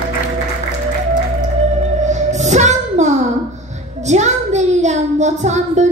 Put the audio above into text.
Sanma can verilen vatan.